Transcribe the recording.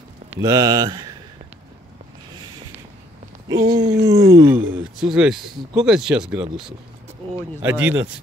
Да. Слушай, сколько сейчас градусов? О, не знаю. 11.